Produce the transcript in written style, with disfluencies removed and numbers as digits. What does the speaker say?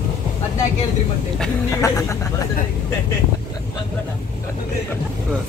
ಅದನ್ನ ಕೇಳಿದ್ರಿ ಮತ್ತೆ.